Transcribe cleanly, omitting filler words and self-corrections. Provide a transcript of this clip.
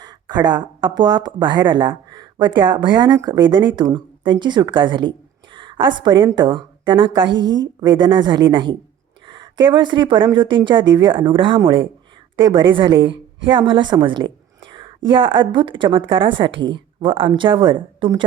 खडा आपोआप बाहेर आला व त्या भयानक वेदनेतून त्यांची सुटका झाली. आजपर्यंत त्यांना काहीही वेदना झाली नाही. केवळ श्री परमज्योतींच्या दिव्य अनुग्रहामुळे ते बरे झाले हे आम्हाला समजले. या अद्भुत चमत्कारासाठी व आमच्यावर तुमच्या.